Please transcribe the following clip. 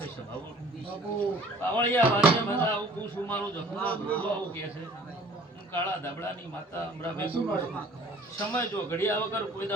પાવળિયા વાજે બધા આવું કહું છું, મારો જખમો આવું કહે છે. હું કાળા ધાબળાની માતા અમરાભાઈ બોલું છું. સમય જો ઘડિયા વગર કોઈ.